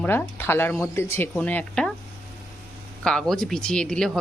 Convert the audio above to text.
তোমরা থালার মধ্যে যে কোনো একটা কাগজ বিছিয়ে দিলে হবে।